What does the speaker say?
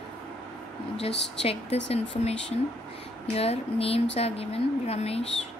Just check this information. Here names are given: Ramesh,